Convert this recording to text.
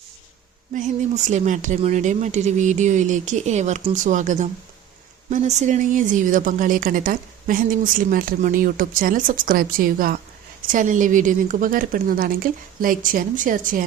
മെഹന്തി മുസ്ലിം മാട്രിമോണിയുടെ മറ്റൊരു വീഡിയോയിലേക്ക് ഏവർക്കും സ്വാഗതം. മനസ്സിലിണങ്ങിയ ജീവിത പങ്കാളിയെ കണ്ടെത്താൻ മെഹന്തി മുസ്ലിം matrimony YouTube channel subscribe ചെയ്യുക. ചാനലിലെ വീഡിയോ നിങ്ങൾക്ക് ഉപകാരപ്പെടുന്നതാണെങ്കിൽ ലൈക്ക് ചെയ്യാനും ഷെയർ ചെയ്യാനും.